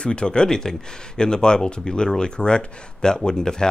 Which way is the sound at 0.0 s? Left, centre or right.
Left.